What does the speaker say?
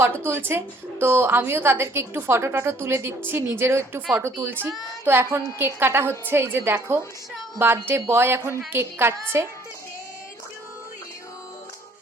Photo তুলছে, তো আমিও তাদেরকে একটু ফটো টটো তুলে দিচ্ছি, নিজেরও একটু ফটো তুলছি। তো এখন কেক কাটা হচ্ছে, এই যে দেখো বার্থডে বয় এখন কেক কাটছে।